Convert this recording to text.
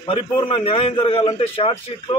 పరిపూర్ణ న్యాయం జరగాలంటే షార్ట్ షీట్లో.